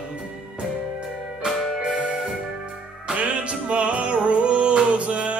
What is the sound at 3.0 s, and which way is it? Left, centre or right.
Music, right.